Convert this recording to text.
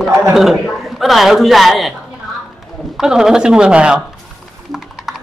Mấy thằng này đâu chui ra đấy nhỉ? Mấy thằng nó xưng thằng nào?